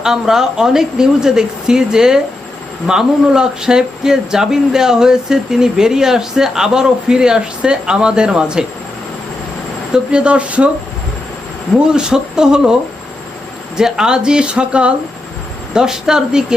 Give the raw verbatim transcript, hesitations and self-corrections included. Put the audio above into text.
আমরা অনেক নিউজে দেখছি যে মামুনুল হক সাহেবকে জামিন দেওয়া হয়েছে, তিনি বেরিয়ে আসছে, আবারও ফিরে আসছে আমাদের মাঝে। তো প্রিয় দর্শক, মূল সত্য হলো যে আজই সকাল দশটার দিকে।